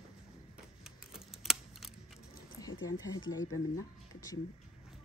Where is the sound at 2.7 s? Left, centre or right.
Left.